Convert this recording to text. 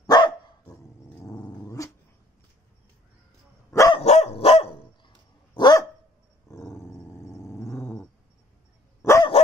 (no speech)